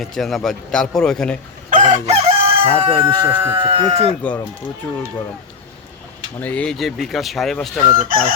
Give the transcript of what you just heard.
নিচ্ছে না, বা তারপরও এখানে এখানে যে হাত হয়ে নিঃশ্বাস নিচ্ছে। প্রচুর গরম, প্রচুর গরম। মানে এই যে বিকাল 5:30 বাজে, তার।